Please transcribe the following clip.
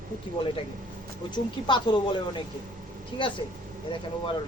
পুঁতি বলে এটাকে, ওই চুমকি পাথরও বলে অনেকে, ঠিক আছে? এই দেখেন ওভারঅল।